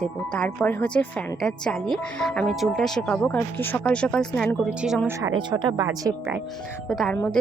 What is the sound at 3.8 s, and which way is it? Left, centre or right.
Speech, centre.